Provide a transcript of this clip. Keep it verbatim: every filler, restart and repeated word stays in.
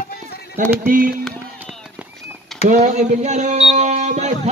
Talinting. To Emiliano.